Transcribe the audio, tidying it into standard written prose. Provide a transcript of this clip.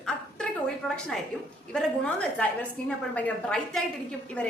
അത്രയ്ക്ക് oil production ആയിരിക്കും. ഇവരുടെ ഗുണമെന്ന് വെച്ചാൽ ഇവരുടെ സ്കിൻ എപ്പോഴും ഭയങ്കര ബ്രൈറ്റ് ആയിട്ടിരിക്കും. ഇവരെ.